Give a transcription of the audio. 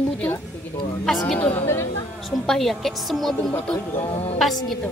Bumbu tuh pas gitu. Sumpah ya, kayak semua bumbu tuh pas gitu.